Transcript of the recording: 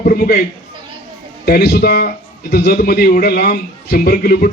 प्रमुख आहेत, त्यांनी सुद्धा इथं जतमध्ये एवढ्या लांब 100 किलोमीटर.